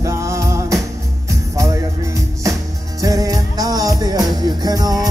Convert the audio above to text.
Done. Follow your dreams to the end of the earth. You can.